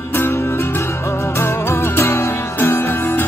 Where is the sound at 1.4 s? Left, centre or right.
Left.